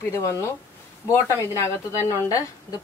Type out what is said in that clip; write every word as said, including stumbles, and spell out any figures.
ഇത് വന്നു. ബോട്ടം ഇതിനകത്ത് തന്നെ ഉണ്ട്. ഇത്.